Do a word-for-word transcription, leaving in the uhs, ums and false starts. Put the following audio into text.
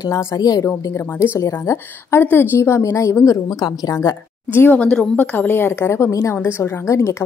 சரியாயிடும் அப்படிங்கிற மாதிரி சொல்லிடுறாங்க. அடுத்து ஜீவா மீனா இவங்க ரூமை காமிக்கிறாங்க. ஜீவா வந்து ரொம்ப கவலையா இருக்காரு. அப்போ மீனா வந்து சொல்றாங்க, நீங்க